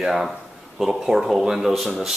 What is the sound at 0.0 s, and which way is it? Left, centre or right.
Speech, centre.